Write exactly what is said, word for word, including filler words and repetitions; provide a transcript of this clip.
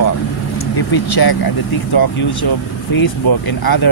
If we check at the TikTok, YouTube, Facebook, and other